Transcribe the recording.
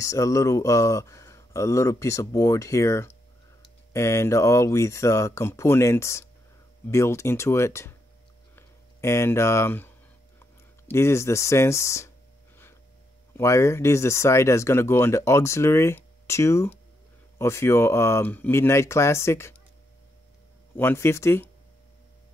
A little piece of board here, and all with components built into it. And this is the sense wire. This is the side that's going to go on the auxiliary 2 of your Midnight Classic 150.